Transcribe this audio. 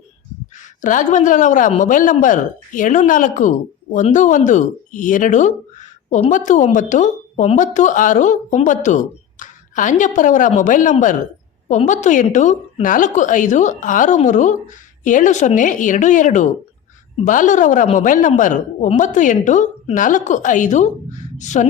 ರಾಘವೇಂದ್ರರವರ mobile number 741129996 9. ಆಂಜಪ್ಪರವರ mobile number 9845637022. ಬಾಲುರವರ mobile number 98450.